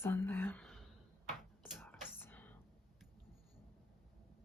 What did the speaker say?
Зараз.